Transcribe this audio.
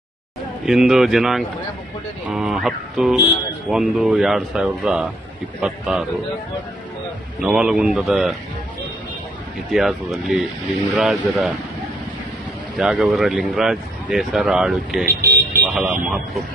ಇಂದು ದಿನಾಂಕ 10-1-2026. ನವಲಗುಂದದ ಇತಿಹಾಸದಲ್ಲಿ ಲಿಂಗರಾಜರ, ತ್ಯಾಗವೀರ ಲಿಂಗರಾಜ್ ದೇಸಾಯರ ಆಳ್ವಿಕೆ ಬಹಳ ಮಹತ್ವ.